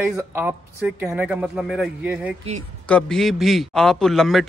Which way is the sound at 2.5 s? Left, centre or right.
Right.